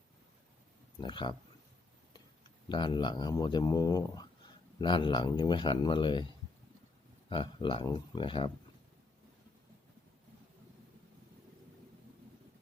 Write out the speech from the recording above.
นะครับ ด้านหลังโมเตโม ด้านหลังยังไม่หันมาเลย อ่ะหลังนะครับ